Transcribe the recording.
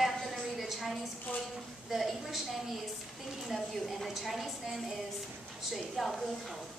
I'm going to read a Chinese poem. The English name is Thinking of You, and the Chinese name is 水调歌头。